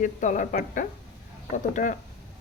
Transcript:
তলার পাটটা কতটা।